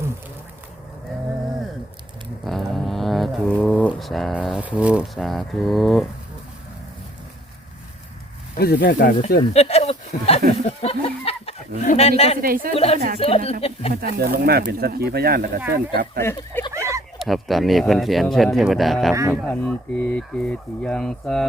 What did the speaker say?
สาธุ สาธุ สาธุ คือสิแม่กายบ่เสื่อน วันนี้ก็สิได้เชิญเทวดาขึ้นนะครับ ประจำ เชิญลงมาเป็นสักขีพยานแล้วก็เชิญกลับครับ ครับ ตอนนี้เพิ่นสิอัญเชิญเทวดากลับครับ ภันเต เจติยัง สา